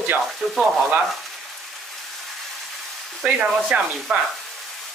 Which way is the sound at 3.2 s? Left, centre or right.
Centre.